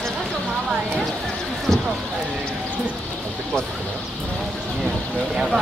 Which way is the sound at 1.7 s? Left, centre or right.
Centre.